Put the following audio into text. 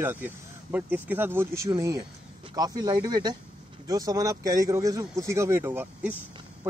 जाती है, बट इसके साथ वो इश्यू नहीं है। काफ़ी लाइट वेट है, जो सामान आप कैरी करोगे सिर्फ उसी का वेट होगा। इस।